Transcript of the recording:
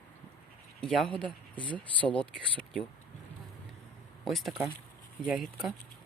Ягода з солодких сортів. Ось така ягідка.